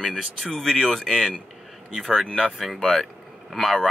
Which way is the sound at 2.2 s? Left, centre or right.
Centre.